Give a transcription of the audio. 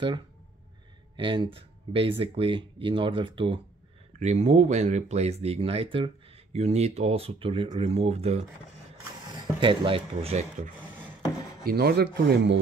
And basically, in order to remove and replace the igniter, you need also to remove the headlight projector. In order to remove